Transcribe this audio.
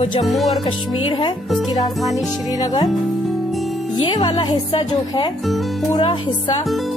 जम्मू और कश्मीर है, उसकी राजधानी श्रीनगर। ये वाला हिस्सा जो है पूरा हिस्सा।